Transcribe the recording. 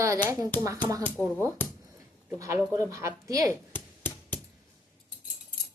দেওয়া যায়, কিন্তু মাখা মাখা করব, একটু ভালো করে ভাপ দিয়ে।